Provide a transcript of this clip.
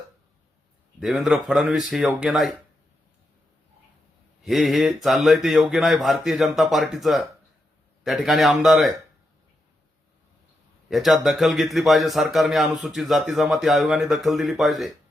देवेंद्र फडणवीस, हे योग्य नाही. हे हे चाललंय ते योग्य नाही. भारतीय जनता पार्टीचं त्या ठिकाणी आमदार आहे, याच्यात दखल घेतली पाहिजे सरकारने. अनुसूचित जाती जमाती आयोगाने दखल दिली पाहिजे.